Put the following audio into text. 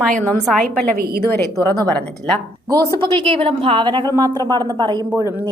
സായി പല്ലവി ഇതുവരെ തുറന്നു പറഞ്ഞിട്ടില്ല. ഗോസിപ്പുകൾ കേവലം ഭാവനകൾ മാത്രമാണെന്ന് പറയുമ്പോഴും.